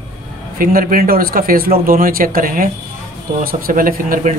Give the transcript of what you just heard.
Fingerprint और इसका face lock दोनों ही चेक करेंगे। तो सबसे पहले फिंगरप्रिंट।